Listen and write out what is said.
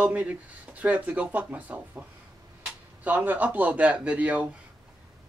Told me to straight up to go fuck myself. So I'm going to upload that video.